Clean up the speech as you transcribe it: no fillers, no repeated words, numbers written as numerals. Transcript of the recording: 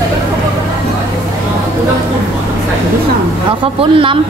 Au khảu ꞌpún ꞌnắm.